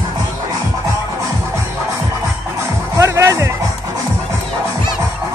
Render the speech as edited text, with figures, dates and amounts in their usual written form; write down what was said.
போடு.